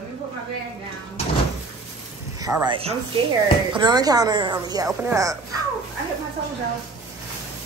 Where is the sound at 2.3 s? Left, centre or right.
Centre.